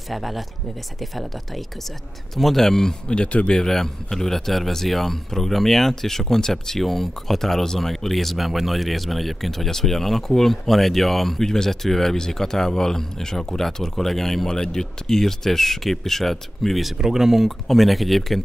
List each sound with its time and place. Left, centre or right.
0.1 s speech: centre
2.3 s speech: centre
3.1 s speech: left
3.5 s speech: centre
17.0 s speech: centre